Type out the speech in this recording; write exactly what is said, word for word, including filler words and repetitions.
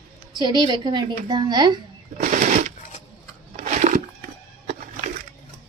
செடி வைக்க வேண்டியது தாங்க.